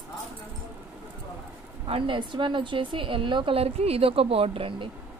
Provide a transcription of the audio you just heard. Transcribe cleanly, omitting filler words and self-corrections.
And next one వచ్చేసి yellow కలర్కి ఇదొక బార్డర్ అండి.